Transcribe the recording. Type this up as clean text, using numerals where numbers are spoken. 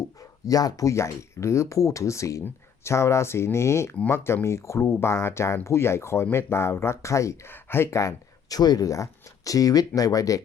ญาติผู้ใหญ่หรือผู้ถือศีล ชาวราศีนี้มักจะมีครูบาอาจารย์ผู้ใหญ่คอยเมตตารักใคร่ให้การช่วยเหลือชีวิตในวัยเด็ก